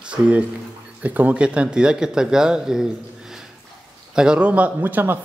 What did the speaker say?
Sí, es como que esta entidad que está acá agarró mucha más